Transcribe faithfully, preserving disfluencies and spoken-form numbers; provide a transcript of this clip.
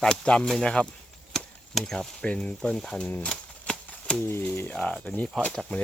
ตัดจำเลยนะครับ นี่ครับเป็นต้นพันธุ์ ที่อ่าตอนนี้เพาะจากเมล็ด